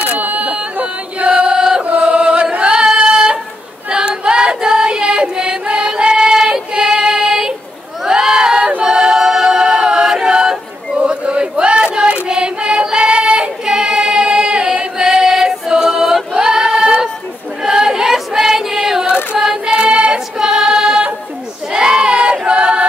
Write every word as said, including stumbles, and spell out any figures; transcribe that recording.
Гора, там водою мій миленький, гору, водой, водой мій миленький, високо, пролєш мені оконечко, широко.